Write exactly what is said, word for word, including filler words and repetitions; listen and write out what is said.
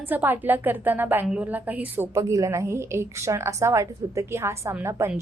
पाठलाग करताना बँगलोरला काही सोपं गेलं नाही. एक क्षण असा वाटत होतं की हा सामना पंजाब.